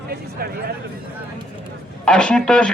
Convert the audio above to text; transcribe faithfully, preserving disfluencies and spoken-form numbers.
Ashutosh.